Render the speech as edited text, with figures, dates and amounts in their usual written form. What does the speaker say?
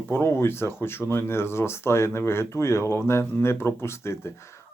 Випаровується, хоч воно й не зростає, не вегетує, головне не пропустити.